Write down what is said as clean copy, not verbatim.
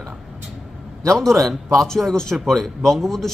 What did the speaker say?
না। যেমন ধরেন 5ই আগস্টের পরে বঙ্গবন্ধু।